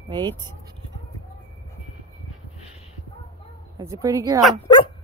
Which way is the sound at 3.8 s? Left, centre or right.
Centre.